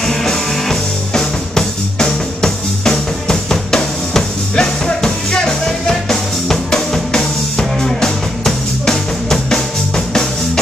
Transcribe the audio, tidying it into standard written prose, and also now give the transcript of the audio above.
Let's work together, baby.